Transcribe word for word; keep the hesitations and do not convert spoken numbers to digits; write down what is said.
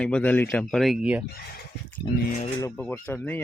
બધા લીટા ભરાઈ ગયા અને હવે લગભગ વરસાદ નહીં.